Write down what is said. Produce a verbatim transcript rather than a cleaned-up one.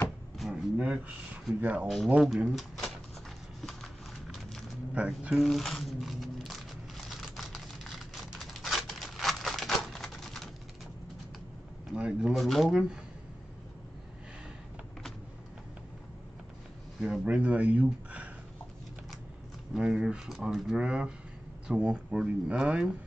All right, next we got Logan. Pack two. All right, good luck, Logan. We got Brandon Aiyuk, Niners autograph to one forty-nine.